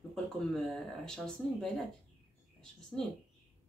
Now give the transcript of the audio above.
نقول لكم 10 سنين، بالك 10 سنين.